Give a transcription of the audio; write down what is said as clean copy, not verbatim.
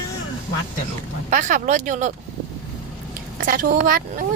วัดแต่ลูกวัด ป้าขับรถอยู่ลูก สาธุวัด